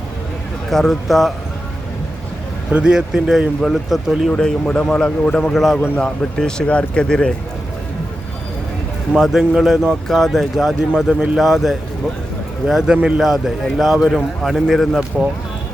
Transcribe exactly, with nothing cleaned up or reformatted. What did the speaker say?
കറുത്ത ഹൃദയത്തിന്റെയും വെളുത്ത തൊലിയുടെയും ഉടമ ഉടമകളാകുന്ന ബ്രിട്ടീഷുകാർക്കെതിരെ മതങ്ങളെ നോക്കാതെ, ജാതി മതമില്ലാതെ, ഭേദമില്ലാതെ എല്ലാവരും അണിനിരന്നപ്പോൾ.